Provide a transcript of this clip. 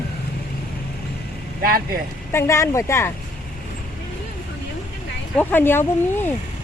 ด้านเด้ ตั้งด้านบ่จ้า โอ้ข้าวเหนียวบ่มี